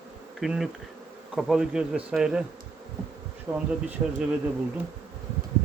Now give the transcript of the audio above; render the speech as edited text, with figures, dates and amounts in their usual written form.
Günlük kapalı göz vesaire şu anda bir çerçevede buldum.